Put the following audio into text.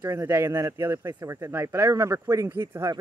during the day, and then at the other place I worked at night. But I remember quitting Pizza Hut.